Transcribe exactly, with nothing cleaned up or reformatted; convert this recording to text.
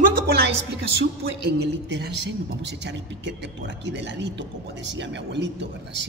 Continuando con la explicación, pues en el literal C nos vamos a echar el piquete por aquí de ladito, como decía mi abuelito, ¿verdad?